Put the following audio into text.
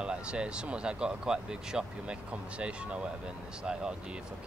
Like say, if someone's like got a quite big shop, you make a conversation or whatever, and it's like, oh, do you fucking